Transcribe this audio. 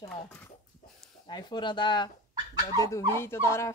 Lá. Aí foram andar no dedo do rio, toda hora.